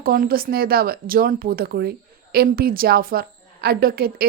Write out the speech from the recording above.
Congress നേതാവ് John Poothakuzhi, MP Jafar, advocate A.